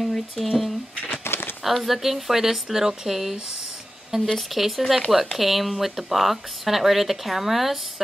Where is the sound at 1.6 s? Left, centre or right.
Centre.